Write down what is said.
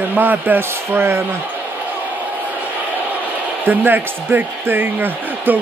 My best friend, the next big thing, the